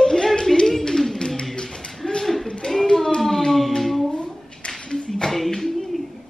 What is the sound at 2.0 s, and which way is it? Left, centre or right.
Mechanisms, left.